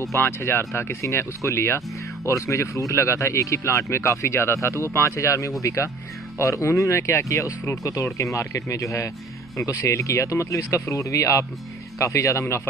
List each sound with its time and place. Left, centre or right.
0.1 s speech: left